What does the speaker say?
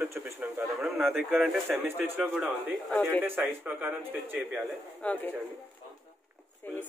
చూపిస్తున్నాం కదా మేడం. నా దగ్గర అంటే సెమీ స్టిచ్ లో కూడా ఉంది. అది అంటే సైజ్ ప్రకారం స్టిచ్ చేయాలి. ఓకే.